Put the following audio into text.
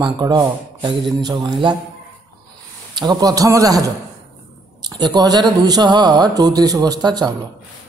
ମାଙ୍କଡ଼ ଯାଇକି ଜିନିଷ ଗଣିଲା। ଏକ ପ୍ରଥମ ଜାହାଜ 1234 ବସ୍ତା ଚାଉଳ।